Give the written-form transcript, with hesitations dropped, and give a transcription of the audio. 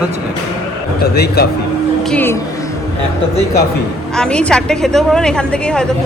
একটাতেই কাফি। কি? একটাতেই কাফি। আমি চারটে খেতেও পারবো না, এখান থেকেই হয়তো।